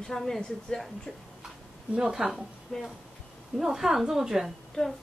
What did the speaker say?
下面是自然卷。你没有烫哦？没有。你没有烫这么卷？对啊。